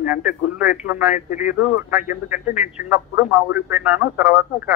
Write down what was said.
అంటే గుళ్ళు ఎట్లున్నాయో తెలియదు నాకు, ఎందుకంటే నేను చిన్నప్పుడు మా ఊరికి పోయినాను, తర్వాత.